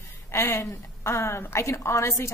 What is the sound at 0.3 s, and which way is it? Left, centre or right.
A woman's voice, left.